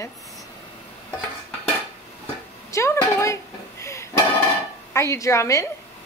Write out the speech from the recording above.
Jonah boy, are you drumming?